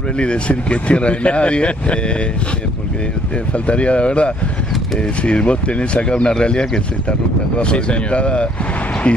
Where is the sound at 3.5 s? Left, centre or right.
Left.